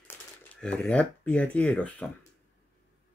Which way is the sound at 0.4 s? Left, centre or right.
Centre.